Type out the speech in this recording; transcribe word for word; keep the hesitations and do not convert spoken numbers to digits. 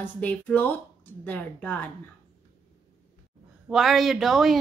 Once they float, they're done. What are you doing?